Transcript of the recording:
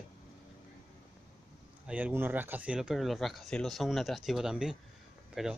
Hay algunos rascacielos, pero los rascacielos son un atractivo también. Pero